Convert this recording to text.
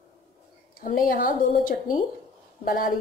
हमने यहाँ दोनों चटनी बना ली।